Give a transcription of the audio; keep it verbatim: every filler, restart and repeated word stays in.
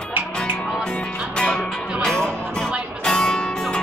(no speech)